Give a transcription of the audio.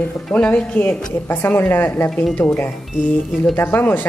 Porque una vez que pasamos la pintura y lo tapamos, ya